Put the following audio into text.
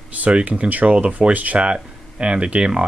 So you can control the voice chat and the game audio.